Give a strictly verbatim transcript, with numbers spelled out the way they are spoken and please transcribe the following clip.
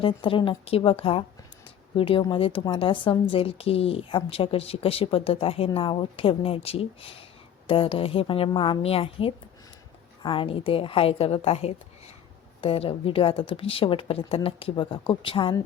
तर नक्की बघा. व्हिडिओमध्ये तुम्हाला समजेल की आमच्याकडची कशी पद्धत आहे नाव ठेवण्याची. तर हे माझ्या मामी आहेत आणि ते हाय करत आहेत. तर व्हिडिओ आता तुम्ही शेवटपर्यंत नक्की बघा, खूप छान.